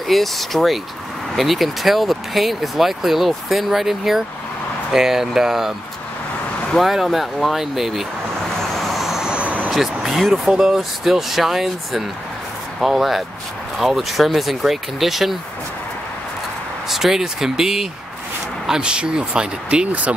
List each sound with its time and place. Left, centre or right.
0.1 s speech: centre
6.8 s speech: centre
8.7 s vehicle: centre
9.3 s vehicle: right
9.7 s speech: centre
16.9 s speech: centre